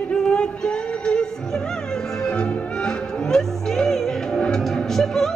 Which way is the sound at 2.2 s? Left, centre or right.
Centre.